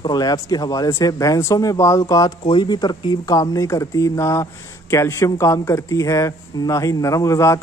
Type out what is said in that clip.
Prolapse के हवाले से। भैंसों में बाज़ औक़ात कोई भी तरकीब काम नहीं करती, ना कैल्शियम काम करती है, ना ही नरम ग़िज़ा।